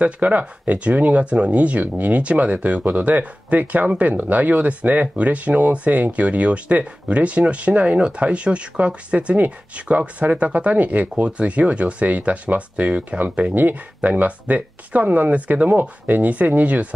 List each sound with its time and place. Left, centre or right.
0.0 s speech: right